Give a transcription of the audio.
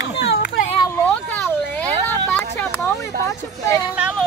Não, eu falei, é alô, galera, bate a mão e bate o pé. Ele falou.